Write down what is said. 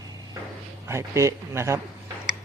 ให้เป๊ะนะครับ